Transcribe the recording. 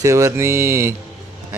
Nih.